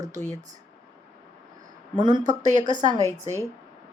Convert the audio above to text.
करतोयच. म्हणून फक्त एकच सांगायचं आहे.